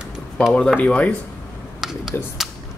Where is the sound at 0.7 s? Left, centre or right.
Centre.